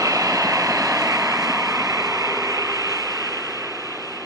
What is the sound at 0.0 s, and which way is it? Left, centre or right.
Vehicle, right.